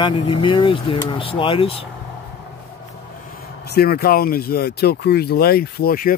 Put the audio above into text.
Vanity mirrors, there are sliders. Steering column is tilt cruise delay, floor shift.